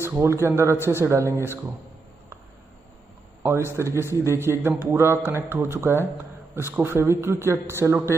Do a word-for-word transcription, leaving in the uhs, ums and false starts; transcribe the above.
इस होल के अंदर अच्छे से डालेंगे इसको और इस तरीके से देखिए एकदम पूरा कनेक्ट हो चुका है। इसको फेविक्विक या सेलो टेप।